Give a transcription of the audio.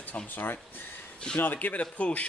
Tom, sorry. You can either give it a pull.